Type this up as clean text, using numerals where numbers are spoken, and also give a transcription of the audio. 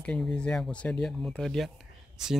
Kênh video của xe điện motor điện. Xin.